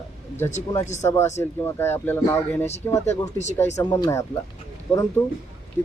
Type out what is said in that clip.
ज्याची कुणाची सभा असेल किंवा काय, आपल्याला नाव घेण्याशी किंवा त्या गोष्टीशी काही संबंध नाही आपला, परंतु.